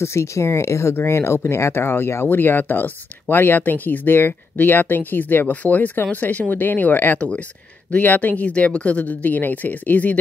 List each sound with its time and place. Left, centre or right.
0.0 s speech: left
7.2 s speech: centre